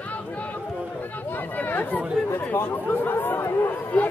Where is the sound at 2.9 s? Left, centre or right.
Left.